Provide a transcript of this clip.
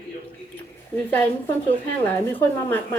ดีใจมีความสุขแฮงหลาย มีคนมามักมา